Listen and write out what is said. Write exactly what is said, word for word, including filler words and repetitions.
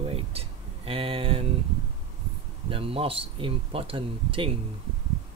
And the most important thing.